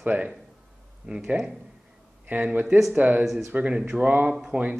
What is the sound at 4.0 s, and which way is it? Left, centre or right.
Speech, right.